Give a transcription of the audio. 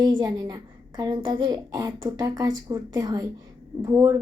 জানে না, কারণ তাদের এতটা কাজ করতে হয়। ভোর।